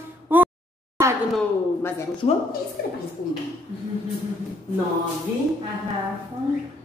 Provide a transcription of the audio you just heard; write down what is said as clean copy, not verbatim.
11, Magno. Mas era o João Luiz que era para responder. 9. A Rafa.